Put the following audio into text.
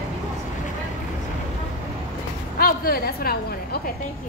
Oh, good. That's what I wanted. Okay, thank you.